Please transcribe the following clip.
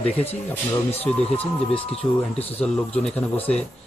দেখেছি, আপনারাও নিশ্চয়ই দেখেছেন যে বেশ কিছু অ্যান্টিসোশ্যাল লোকজন এখানে বসে।